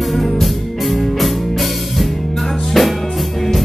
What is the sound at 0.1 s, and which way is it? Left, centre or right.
Music, centre.